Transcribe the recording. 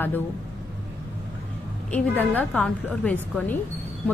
కాదు. ఈ విధంగా కార్న్ఫ్లోర్ వేసుకొని.